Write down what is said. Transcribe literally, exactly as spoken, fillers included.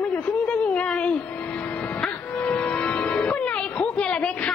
มาอยู่ที่นี่ได้ยังไง อ่ะ ก็ในคุกไงล่ะเพคะ